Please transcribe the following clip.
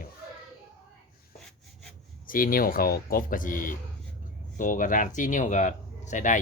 4 นิ้วเขากบก็สิ ตัวกระดาน 4 นิ้วก็ใช้ได้